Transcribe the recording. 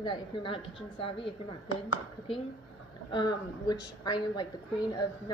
That if you're not kitchen savvy, if you're not good at cooking, which I am like the queen of